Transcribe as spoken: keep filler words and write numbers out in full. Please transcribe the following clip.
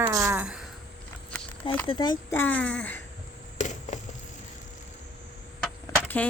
다 했다, 다 했다. 오케이.